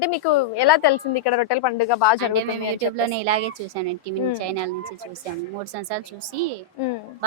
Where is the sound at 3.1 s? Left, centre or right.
Right.